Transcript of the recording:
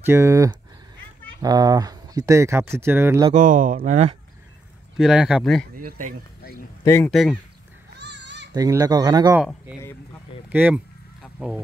เจอ พี่เต้ขับสิทธิ์เจริญแล้วก็อะไรนะ พี่อะไรนะครับนี่ นี่เต็ง เต็งเต็ง เต็งแล้วก็คณะก็ เกมครับ เกม โอ้